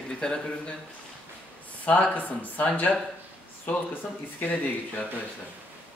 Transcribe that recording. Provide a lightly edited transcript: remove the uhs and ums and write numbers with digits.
Literatüründe sağ kısım sancak, sol kısım iskele diye geçiyor arkadaşlar.